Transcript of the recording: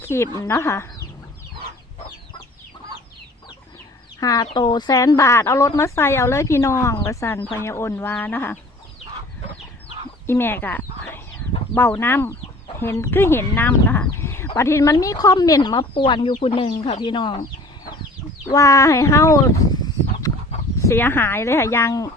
คลิปเนาะค่ะ ห้าโต 100,000 บาท เอารถมาใส่เอาเลยพี่น้อง ว่าซั่น พ่อใหญ่อ้นว่านะคะ อีแม่กะเว้านำ เห็นคือเห็นนำนะคะ บัดนี้มันมีคอมเมนต์มาป่วนอยู่ผู้หนึ่งค่ะพี่น้อง ว่าให้เฮาเสียหายเลยค่ะ อย่าง